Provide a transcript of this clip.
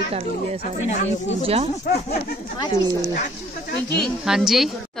कर ली है सारे ने पूजा। ते हाँ जी।